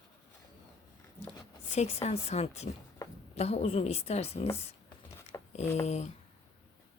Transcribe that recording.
80 santim. Daha uzun isterseniz.